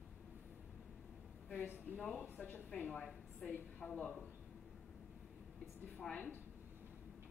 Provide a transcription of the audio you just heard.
There is no such a thing like say hello. It's defined.